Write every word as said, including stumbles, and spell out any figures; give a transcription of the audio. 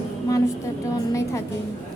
মানুষ তো একটা অন্যায় থাকেই।